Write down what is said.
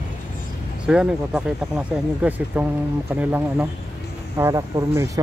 So yan, ipapakita ko lang sa inyo guys itong kanilang ano, rock formation.